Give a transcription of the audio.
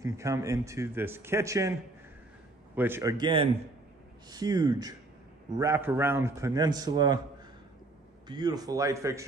You can come into this kitchen, which again, huge wraparound peninsula, beautiful light fixtures.